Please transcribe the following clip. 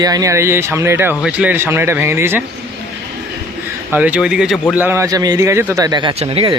হয়নি। আর এই যে সামনে এটা হয়েছিল, এর সামনে এটা ভেঙে দিয়েছে। আর এই যে ওইদিকে যে বোর্ড লাগানো আছে, আমি এইদিকে আছে তো তাই দেখাচ্ছে না, ঠিক আছে।